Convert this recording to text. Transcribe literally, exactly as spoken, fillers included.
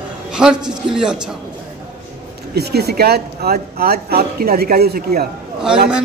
हर चीज़ के लिए अच्छा हो जाएगा। इसकी शिकायत आज आज आप किन अधिकारियों से किया? आज मैंने।